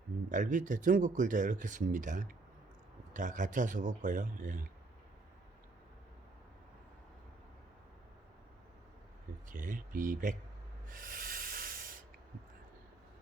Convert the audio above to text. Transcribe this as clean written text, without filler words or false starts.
알비타 중국 글자 이렇게 씁니다. 다 가짜 써볼까요? 예. 이렇게 B100.